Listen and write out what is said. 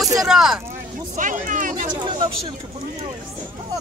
Мусора! Вони тільки на вшивки помінялися.